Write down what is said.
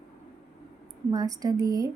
মাছটা দিয়ে।